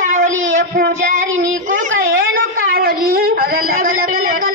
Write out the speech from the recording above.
కావలి? ఏ పూజారి నీకు ఏను కావలి? ಅದೆಲ್ಲ.